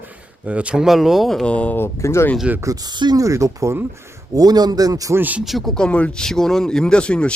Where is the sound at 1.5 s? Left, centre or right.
Left.